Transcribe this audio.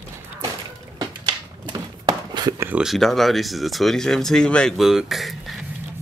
What you don't know, this is a 2017 MacBook.